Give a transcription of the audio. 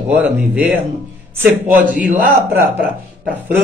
Agora no inverno. Você pode ir lá para França.